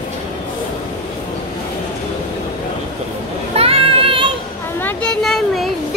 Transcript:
আমাদের নয়।